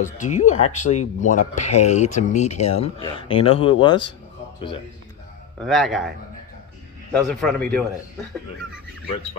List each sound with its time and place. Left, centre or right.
0.0 s speech: left
5.6 s a man's voice: centre